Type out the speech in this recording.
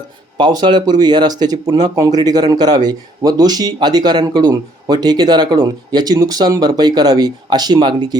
पावसाळ्यापूर्वी या रस्त्याचे पुन्हा काँक्रिटीकरण करावे व दोषी अधिकाऱ्यांकडून व ठेकेदाराकडून याची नुकसान भरपाई करावी अशी मागणी केली.